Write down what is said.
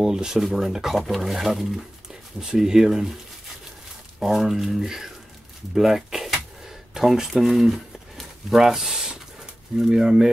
The silver and the copper. I have them, you can see here, in orange, black, tungsten, brass. Here we are.